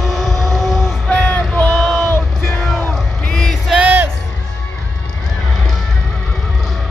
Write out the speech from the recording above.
Been blown to pieces.